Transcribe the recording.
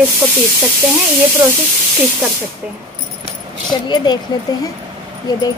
इसको पीस सकते हैं, ये प्रोसेस स्किप कर सकते हैं। चलिए देख लेते हैं। ये देखिए।